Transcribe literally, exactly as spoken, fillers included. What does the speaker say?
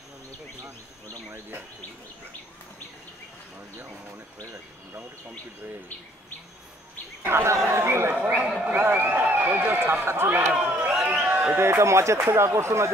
ওটা মাছ দেওয়া হচ্ছে, বুঝলে? মাছ দেওয়া অনেক হয়ে গেছে, মোটামুটি কমপ্লিট হয়ে গেছে। এটা এটা মাছের থেকে আকর্ষণ আছে।